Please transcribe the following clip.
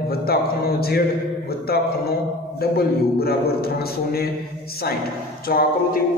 વત્તા ખૂણો ઝેડ વત્તા ખૂણો ડબલ્યુ બરાબર 360. જો આકૃતિ.